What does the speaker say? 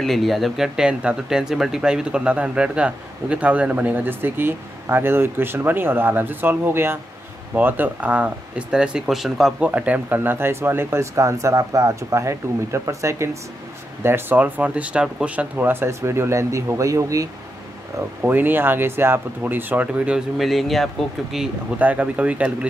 ले लिया, जबकि 10 था तो 10 से मल्टीप्लाई भी तो करना था 100 का, क्योंकि 1000 बनेगा, जिससे कि आगे दो इक्वेशन बनी और आराम से सॉल्व हो गया। बहुत इस तरह से क्वेश्चन को आपको अटैम्प्ट करना था इस वाले को। इसका आंसर आपका आ चुका है 2 metre per seconds. That's all for this type question. थोड़ा सा इस वीडियो लेंदी हो गई होगी, कोई नहीं, आगे से आप थोड़ी शॉर्ट वीडियोस भी मिलेंगे आपको, क्योंकि होता है कभी कभी कैलकुलेशन।